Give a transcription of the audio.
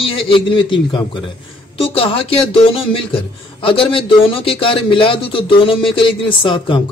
है एक दिन में 3 काम कर रहा है। तो कहा क्या दोनों मिलकर, अगर मैं दोनों के कार्य मिला दूं तो दोनों मिलकर एक दिन में 7 काम।